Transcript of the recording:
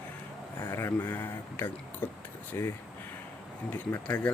Para magdagkot kasi hindi matagal.